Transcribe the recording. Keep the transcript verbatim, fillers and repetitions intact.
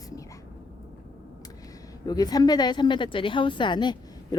있습니다. 여기 삼 미터에 삼 미터짜리 하우스 안에.